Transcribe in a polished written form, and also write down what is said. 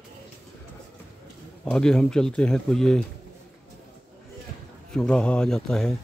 आगे हम चलते हैं तो ये चौराहा आ जाता है।